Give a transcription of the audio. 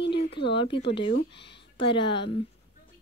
You do, because a lot of people do, but.